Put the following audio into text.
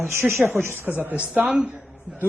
Що ще хочу сказати? Стан.